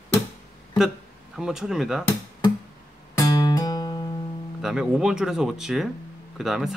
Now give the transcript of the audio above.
뜻 한번 쳐줍니다. 그 다음에 5번 줄에서 5, 7, 그 다음에